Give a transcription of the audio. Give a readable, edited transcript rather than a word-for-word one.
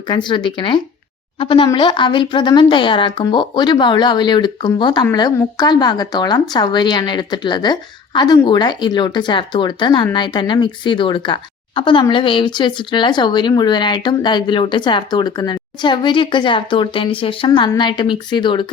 കൊടുക്കാൻ ശ്രദ്ധിക്കണേ. അപ്പോൾ നമ്മൾ അവിൽ പ്രഥമൻ തയ്യാറാക്കുമ്പോൾ ഒരു ബൗൾ അവിൽ എടുക്കുമ്പോൾ നമ്മൾ മുക്കാൽ ഭാഗത്തോളം ചവ്വരിയാണ് എടുത്തിട്ടുള്ളത്. അതും കൂടെ ഇതിലോട്ട് ചേർത്ത് കൊടുത്ത് നന്നായി തന്നെ മിക്സ് ചെയ്ത് കൊടുക്കുക. അപ്പോൾ നമ്മൾ വേവിച്ച് വെച്ചിട്ടുള്ള ചവ്വരി മുഴുവനായിട്ടും ഇതിലോട്ട് ചേർത്ത് കൊടുക്കുന്നുണ്ട്. ചവ്വരിയൊക്കെ ചേർത്ത് കൊടുത്തതിന് ശേഷം നന്നായിട്ട് മിക്സ് ചെയ്ത് കൊടുക്കുക.